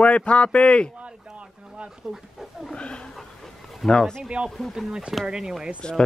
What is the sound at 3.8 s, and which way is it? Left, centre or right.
Speech, centre.